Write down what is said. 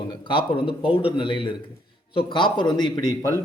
Copper வந்து powder நிலையில் இருக்குது. ஸோ காப்பர் வந்து இப்படி.